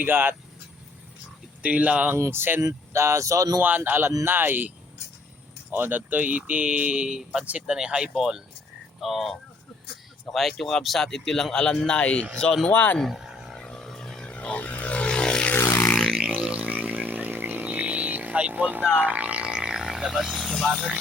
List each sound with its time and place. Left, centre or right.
0.0 s speech: right
1.6 s speech: right
2.1 s speech: right
2.6 s speech: right
3.6 s speech: right
5.7 s speech: right; by 12.5 s centre
12.7 s speech: left
13.1 s roaring cats: centre
13.6 s a sound: centre
14.3 s vehicle: left
16.5 s a sound: right
18.9 s music: right; by 20.4 s centre
20.4 s speech: centre